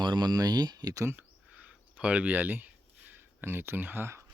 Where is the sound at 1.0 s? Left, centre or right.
Right.